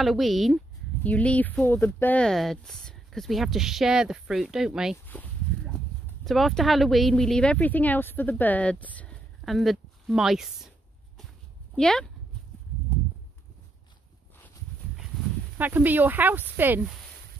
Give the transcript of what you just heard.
Halloween, you leave for the birds, because we have to share the fruit, don't we? So after Halloween, we leave everything else for the birds and the mice. Yeah? That can be your house, Finn.